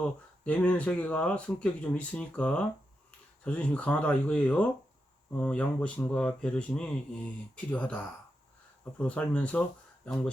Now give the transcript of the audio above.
내면 세계가 성격이 좀 있으니까 자존심이 강하다 이거예요. 양보심과 배려심이 필요하다. 앞으로 살면서 양보심.